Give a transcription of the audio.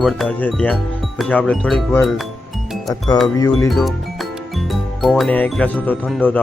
પડતા છે ત્યાં. પછી આપણે થોડીક વાર આખા વ્યૂ લીધો. પવન એકલાસ હતો ઠંડો, તો.